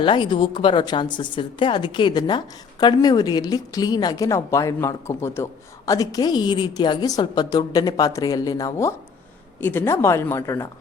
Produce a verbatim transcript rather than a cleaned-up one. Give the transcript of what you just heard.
ಇದು ಉಕ್ಕು ಬರೋ ಚಾನ್ಸಸ್ ಇರುತ್ತೆ. ಅದಕ್ಕೆ ಇದನ್ನು ಕಡಿಮೆ ಉರಿಯಲ್ಲಿ ಕ್ಲೀನಾಗಿ ನಾವು ಬಾಯ್ಲ್ ಮಾಡ್ಕೋಬೋದು. ಅದಕ್ಕೆ ಈ ರೀತಿಯಾಗಿ ಸ್ವಲ್ಪ ದೊಡ್ಡನೆ ಪಾತ್ರೆಯಲ್ಲಿ ನಾವು ಇದನ್ನು ಬಾಯ್ಲ್ ಮಾಡೋಣ.